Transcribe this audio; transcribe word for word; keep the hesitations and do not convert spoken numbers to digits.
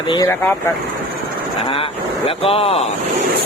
นี้นะครับ นะฮะแล้วก็